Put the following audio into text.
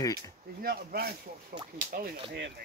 There's not a branch what's fucking solid on here, mate.